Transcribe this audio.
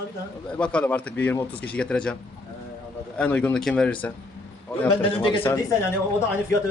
Bakalım artık bir 20-30 kişi getireceğim. He, anladım. En uygununu kim verirse. Onu yaptıracağım Yok, benden önce abi. Getirdiysen yani o da aynı fiyatı.